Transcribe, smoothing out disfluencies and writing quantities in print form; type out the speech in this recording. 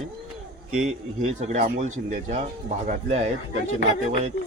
की हे सगळे अमोल शिंदेच्या भागातले आहेत, त्यांचे नातेवाईक.